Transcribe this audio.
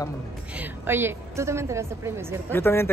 Oye, tú también te ganaste premio, ¿cierto? Yo también.